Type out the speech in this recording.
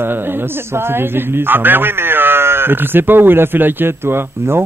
La sortie des églises. Ah ben oui, mais Mais tu sais pas où elle a fait la quête, toi? Non.